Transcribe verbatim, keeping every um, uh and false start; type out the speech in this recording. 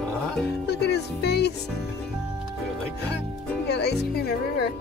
Huh? Look at his face. You like that? You got ice cream everywhere.